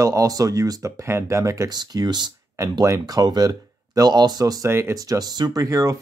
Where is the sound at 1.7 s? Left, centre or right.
Right.